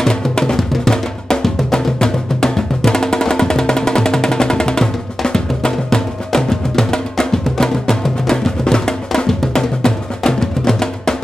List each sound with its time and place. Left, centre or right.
0.0 s music: left